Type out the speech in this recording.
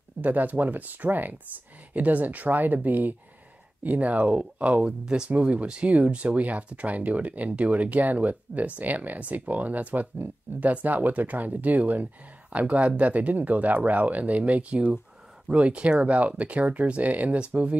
that that's one of its strengths. It doesn't try to be, oh, this movie was huge, so we have to try and do it again with this Ant-Man sequel. And that's not what they're trying to do. And I'm glad that they didn't go that route, and they make you really care about the characters in this movie.